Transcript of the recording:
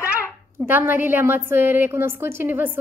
Doamna Lilia, m-ați recunoscut cine vă sunt?